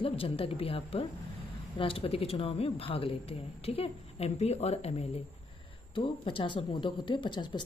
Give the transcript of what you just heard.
मतलब जनता के बिहाफ पर राष्ट्रपति के चुनाव में भाग लेते हैं। ठीक है, एमपी और एमएलए। तो 50 अनुमोदक होते हैं, 50।